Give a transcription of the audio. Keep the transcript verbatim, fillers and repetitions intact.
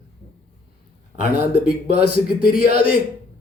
ஆனா அந்த பிக் பாஸுக்கு தெரியாதே.